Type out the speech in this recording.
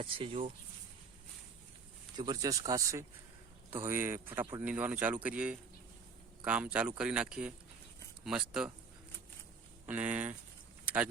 છે જો, જબરજસ્ત ઘાસ છે. તો હવે ફટાફટ નીંદવાનું ચાલુ કરીએ, કામ ચાલુ કરી નાખીએ મસ્ત. અને.